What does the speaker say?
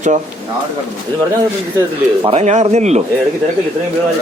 ഇത് പറഞ്ഞാൽ പറയാൻ ഞാൻ അറിഞ്ഞില്ലല്ലോ. ഇടയ്ക്ക് തിരക്കില്ല, ഇത്രയും പേര്.